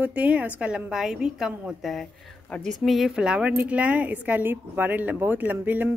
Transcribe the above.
होते हैं और उसका लंबाई भी कम होता है। और जिसमें ये फ्लावर निकला है इसका लीफ बड़े बहुत लंबे लंबे।